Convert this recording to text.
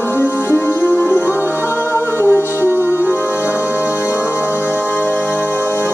Have you figured out what you're fighting for?